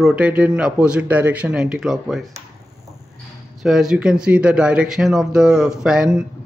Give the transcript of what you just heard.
Rotate in opposite direction anti-clockwise. So as you can see, the direction of the fan